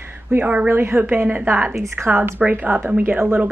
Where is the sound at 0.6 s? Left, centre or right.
Right.